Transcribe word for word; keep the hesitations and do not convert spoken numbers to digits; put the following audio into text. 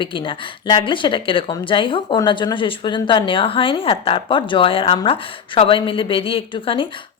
কিনা, লাগলে সেটা কীরকম। যাই হোক, ওনার জন্য শেষ পর্যন্ত আর নেওয়া হয়নি। আর তারপর জয় আর আমরা সবাই মিলে বেরিয়ে একটুখানি।